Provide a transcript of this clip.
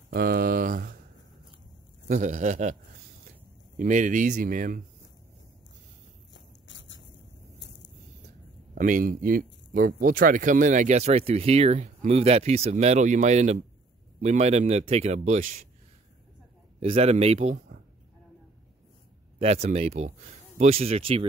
You made it easy, man. I mean, we'll try to come in, I guess, right through here. Move that piece of metal. We might end up taking a bush. Is that a maple? I don't know. That's a maple. Bushes are cheaper.